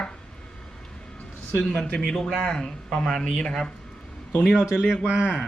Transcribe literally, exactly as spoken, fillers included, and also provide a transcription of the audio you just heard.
ซึ่งมันจะมีรูปร่างประมาณนี้นะครับ ตรงนี้เราจะเรียกว่า